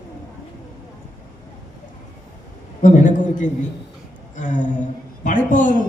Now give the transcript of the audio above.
Ma'am, எனக்கு ஒரு கேள்வி. படைப்பாளர்கள்.